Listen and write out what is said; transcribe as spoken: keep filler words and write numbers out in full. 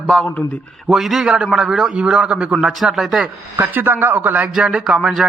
బాగుంటుంది. ఓ ఇది గలటి మన వీడియో. ఈ వీడియో కనుక మీకు నచ్చినట్లయితే ఖచ్చితంగా ఒక లైక్ చేయండి, కామెంట్ చేయండి.